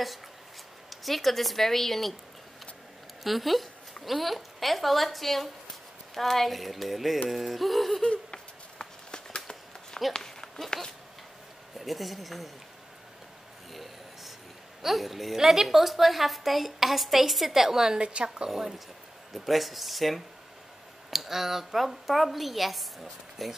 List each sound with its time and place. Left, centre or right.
0.8 s a woman's voice: centre
3.3 s a woman's voice: centre
8.0 s a sound: left
10.2 s run: left
11.8 s a woman's voice: centre
14.8 s a woman's voice: centre
15.3 s speech: centre
15.6 s a woman's voice: centre
17.9 s a woman's voice: right
18.5 s a woman's voice: centre